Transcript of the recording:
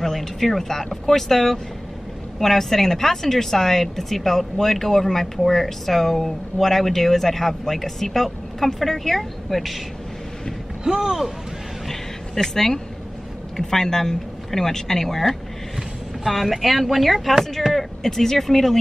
Really interfere with that. Of course though, when I was sitting in the passenger side, the seatbelt would go over my port. So what I would do is I'd have like a seatbelt comforter here, which this thing, you can find them pretty much anywhere. And when you're a passenger, it's easier for me to lean.